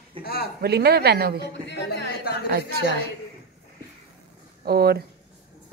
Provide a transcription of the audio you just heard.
वलीमे में पहनोगे? अच्छा, और।